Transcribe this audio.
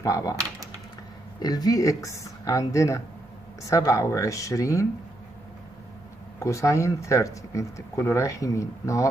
مع بعض. ال Vx عندنا 27 cosine 30، كله رايح يمين.